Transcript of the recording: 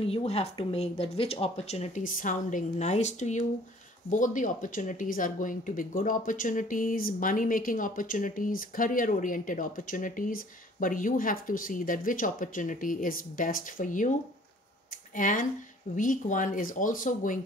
You have to make that which opportunity is sounding nice to you. Both the opportunities are going to be good opportunities, money-making opportunities, career-oriented opportunities, but you have to see that which opportunity is best for you. And week 1 is also going